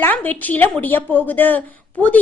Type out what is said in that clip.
வெற்றியில முடிய போகுது. புதிய